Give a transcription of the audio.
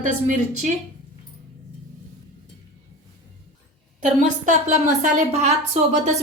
मिरची. तर मस्त आपला मसाले भात सोबतच.